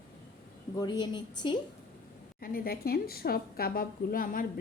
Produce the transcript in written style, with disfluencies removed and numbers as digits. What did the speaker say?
গড়িয়ে নিচ্ছি। এখানে দেখেন সব কাবাবগুলো আমার।